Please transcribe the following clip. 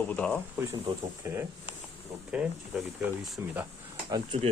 보다 훨씬 더 좋게 이렇게 제작이 되어 있습니다. 안쪽에.